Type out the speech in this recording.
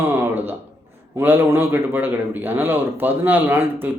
அவ்வளோதான், உங்களால் உணவு கட்டுப்பாடை கடைபிடிக்க. அதனால் ஒரு 14 நாட்கள்.